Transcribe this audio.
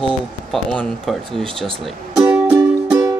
Whole part 1, part 2 is just like.